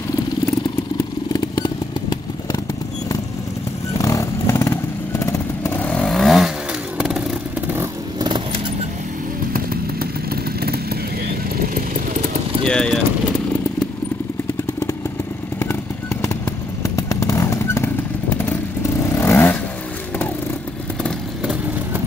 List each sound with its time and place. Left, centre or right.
0.9 s motorcycle: left
4.0 s vehicle: left
5.7 s vehicle: centre
7.0 s motorcycle: centre
12.6 s speech: centre
15.6 s vehicle: left